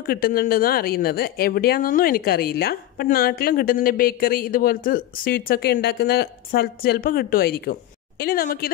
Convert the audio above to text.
കിട്ടുന്നുണ്ടെന്നാണ് അറിയുന്നത്. എവിടെയാണെന്നൊന്നും എനിക്കറിയില്ല. ബട്ട് നാട്ടിലും കിട്ടുന്നുണ്ട്. ബേക്കറി ഇതുപോലത്തെ സ്വീറ്റ്സൊക്കെ ഉണ്ടാക്കുന്ന സ്ഥലത്ത് ചിലപ്പോൾ കിട്ടുമായിരിക്കും. ഇനി നമുക്കിത്